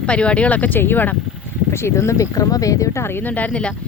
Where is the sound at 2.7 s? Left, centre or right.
Left.